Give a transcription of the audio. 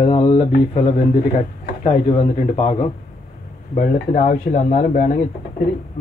നല്ല ബീഫെല്ലാം വെന്തിട്ട് കട്ടായിട്ട് വന്നിട്ടുണ്ട് പാകം. വെള്ളത്തിന്റെ ആവശ്യമില്ല, എന്നാലും വേണമെങ്കിൽ ഇത്തിരി.